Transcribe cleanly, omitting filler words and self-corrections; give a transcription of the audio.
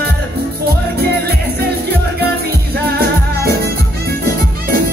Porque él es el que organiza.